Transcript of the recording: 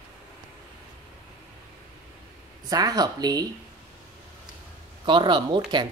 Giá hợp lý, có remote kèm.